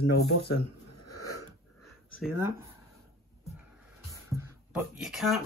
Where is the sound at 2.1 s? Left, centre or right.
Centre.